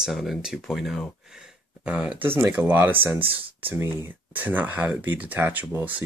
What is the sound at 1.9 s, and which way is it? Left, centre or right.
Speech, centre.